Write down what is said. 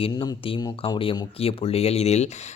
இன்னும் திமுகவுடைய முக்கிய புள்ளிகள் இதில்.